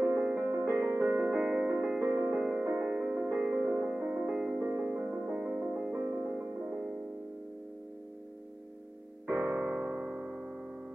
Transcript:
(no speech)